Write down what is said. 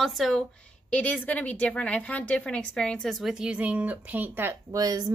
Also, it is going to be different. I've had different experiences with using paint that was